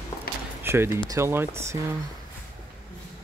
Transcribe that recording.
Show you the tail lights here.